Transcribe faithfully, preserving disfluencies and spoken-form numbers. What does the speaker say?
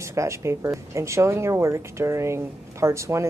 Scratch paper and showing your work during parts one.